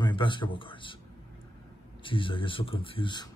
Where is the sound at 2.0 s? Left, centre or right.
Centre.